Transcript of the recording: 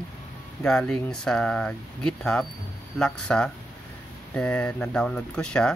Galing sa GitHub, Laksa. Then, na-download ko siya.